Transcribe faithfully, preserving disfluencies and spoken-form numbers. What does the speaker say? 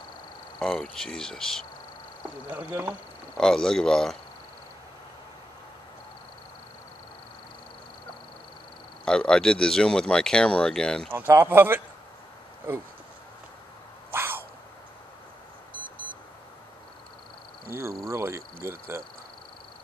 Oh, Jesus. Is that a good one? Oh, look at that. I, I did the zoom with my camera again. On top of it? Oh. Wow. You're really good at that.